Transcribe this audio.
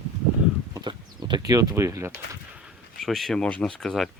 Отакий от вигляд. Що ще можна сказати?